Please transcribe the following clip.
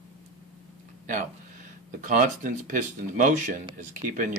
Now, the constant piston motion is keeping